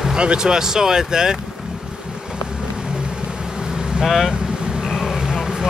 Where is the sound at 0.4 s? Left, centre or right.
Right.